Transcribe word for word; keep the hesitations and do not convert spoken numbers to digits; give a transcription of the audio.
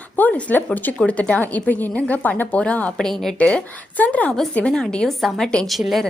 போலீஸ்ல பிடிச்சி கொடுத்துட்டான். இப்போ என்னங்க பண்ண போறான் அப்படின்னுட்டு சந்திராவும் சிவனாண்டியும் செம டென்ஷன்ல.